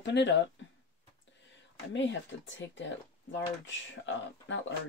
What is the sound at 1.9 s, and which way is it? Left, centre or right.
Speech, left.